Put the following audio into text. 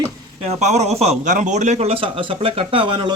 Power of ആവും. കാരണം ബോർഡിലേക്കുള്ള supply cut ആവാനുള്ള.